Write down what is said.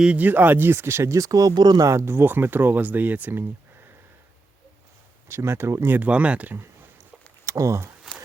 Диски ще, дискова борона двохметрова, здається мені. Чи метр? Ні, 2 метри. О.